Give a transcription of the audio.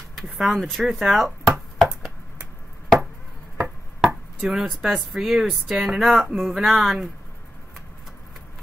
You found the truth out. Doing what's best for you, standing up, moving on.